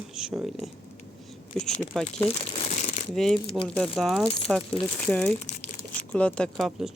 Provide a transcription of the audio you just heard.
Şöyle üçlü paket. Ve burada da Saklıköy çikolata kaplı.